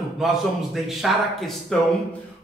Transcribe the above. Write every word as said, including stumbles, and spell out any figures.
Nós vamos deixar a questão.